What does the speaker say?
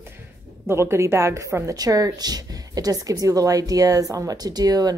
Little goodie bag from the church. It just gives you little ideas on what to do and